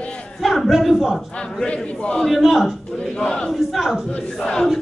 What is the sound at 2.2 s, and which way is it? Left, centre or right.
Speech, centre.